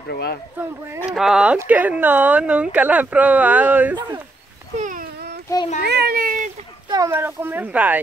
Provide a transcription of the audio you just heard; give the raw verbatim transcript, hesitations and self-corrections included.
Son buenos. Ah, que no, nunca las he probado. Sí, mami. Todo me lo comió. Bye.